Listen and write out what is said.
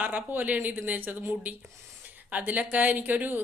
പോലെയാണ് ഇരുന്നേച്ചത് മുടി. അതിലൊക്കെ എനിക്കൊരു